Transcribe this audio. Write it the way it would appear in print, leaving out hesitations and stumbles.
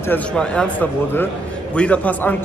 Her sich mal ernster wurde, wo jeder Pass ankommt.